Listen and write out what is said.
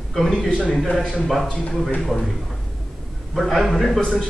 Communication, interaction, baatcheet were very cordial. But I am 100%